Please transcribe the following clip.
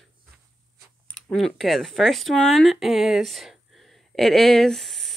Okay, the first one is, it is